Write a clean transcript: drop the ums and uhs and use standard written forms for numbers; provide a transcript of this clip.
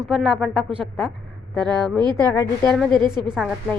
पण आपण टाकू शकता. तर मी इथे काय डिटेलमध्ये रेसिपी सांगत नाही.